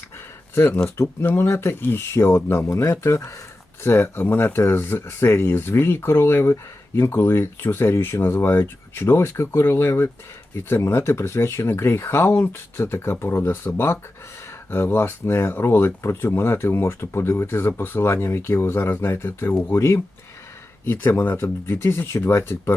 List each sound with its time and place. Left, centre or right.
0.5 s speech: left